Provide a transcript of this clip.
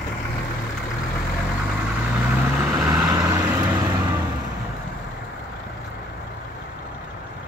(no speech)